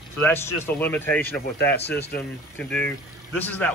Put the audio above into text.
So that's just a limitation of what that system can do. This is that